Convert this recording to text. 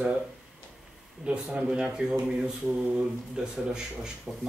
Dostaneme do nějakého mínusu 10 až 15.